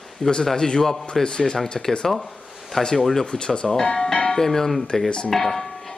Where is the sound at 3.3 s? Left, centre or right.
Centre.